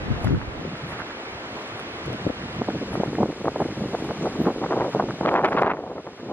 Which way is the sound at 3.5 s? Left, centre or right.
Right.